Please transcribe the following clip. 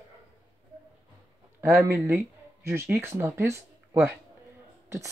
عامل لي جوج x ناقص واحد.